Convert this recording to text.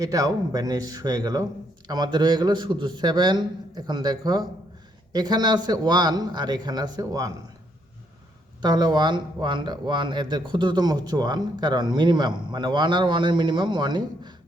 এটাও ভ্যানিশ হয়ে গেল। আমাদের হয়ে গেল শুধু 7। এখন দেখো, এখানে আছে 1 আর এখানে আছে 1, তাহলে 1 1 1, এদের ক্ষুদ্রতম হচ্ছে 1, কারণ মিনিমাম মানে 1 আর 1-এর মিনিমাম 1ই।